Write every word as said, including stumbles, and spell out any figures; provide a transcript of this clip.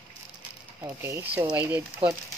Okay, so I did put